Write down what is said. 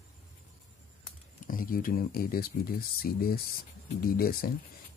I give it name A dash, B dash, C dash, D dash and